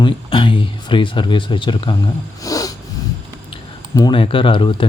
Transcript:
Free service வச்சுருக்காங்க. 3 acre 68.